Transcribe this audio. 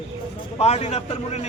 پارٹی دفتر موہرے۔